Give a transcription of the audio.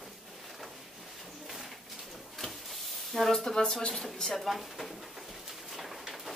На рост 128, 152.